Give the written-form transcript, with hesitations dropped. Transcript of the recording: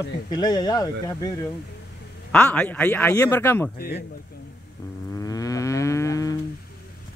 Pilea ya, que es vidrio. Ah, ahí embarcamos. Sí, embarcamos.